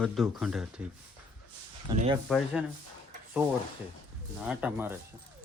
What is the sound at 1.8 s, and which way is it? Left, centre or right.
Speech, centre.